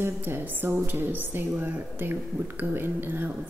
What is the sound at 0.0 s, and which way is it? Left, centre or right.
Speech, right.